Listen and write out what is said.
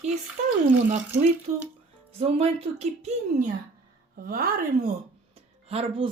І ставимо на плиту. З моменту кипіння варимо гарбуз.